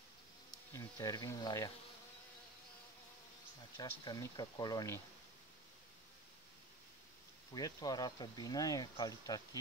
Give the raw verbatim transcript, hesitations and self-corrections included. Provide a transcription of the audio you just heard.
Intervin la ea. Această mică colonie. Puietul arată bine, e calitativ.